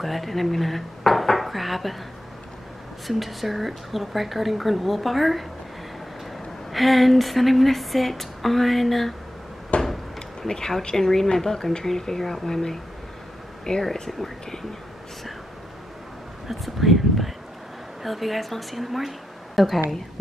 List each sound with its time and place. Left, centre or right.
0.0 s speech: centre
3.1 s speech: centre
6.7 s speech: centre
9.7 s a sound: left
10.5 s speech: centre
13.9 s speech: centre
16.4 s a sound: centre
18.0 s speech: centre